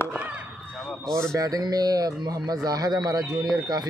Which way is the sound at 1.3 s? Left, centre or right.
Right.